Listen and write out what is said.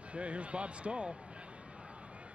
Okay, here's Bob Stull.